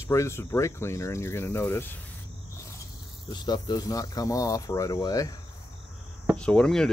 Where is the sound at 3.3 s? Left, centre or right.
Centre.